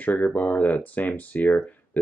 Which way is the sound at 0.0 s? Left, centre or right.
Left.